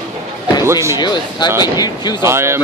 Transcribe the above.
It looks, Jewish. I mean, Jews I am.